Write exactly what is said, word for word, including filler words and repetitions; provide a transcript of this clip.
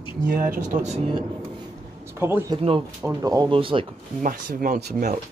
Yeah, I just don't see it. It's probably hidden under all those like massive amounts of